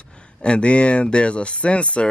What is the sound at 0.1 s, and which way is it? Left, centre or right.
A man's voice, left.